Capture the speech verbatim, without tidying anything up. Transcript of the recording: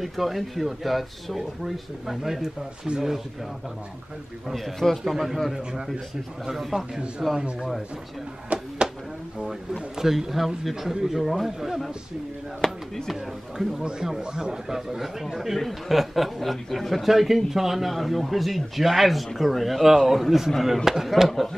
Got into your dad sort of recently, maybe about two years ago. That was the first time I'd heard it on a big system. Fucking blown away. So you, how your trip was all right? Easy. Couldn't work out what happened about those five. For taking time out of your busy jazz career. Oh, listen to him.